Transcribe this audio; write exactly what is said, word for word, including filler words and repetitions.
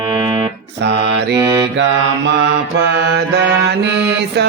సా రి గ మ ప ద ని స.